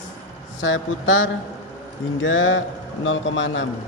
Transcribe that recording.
Saya putar hingga 0,6.